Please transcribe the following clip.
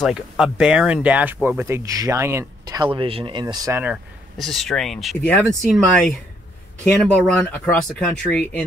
Like a barren dashboard with a giant television in the center. This is strange. If you haven't seen my cannonball run across the country in